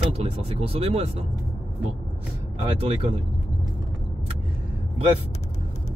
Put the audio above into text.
On est censé consommer moins, non? Bon, arrêtons les conneries. Bref.